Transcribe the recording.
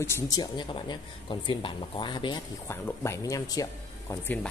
9 triệu nhé các bạn nhé. Còn phiên bản mà có ABS thì khoảng độ 75 triệu. Còn phiên bản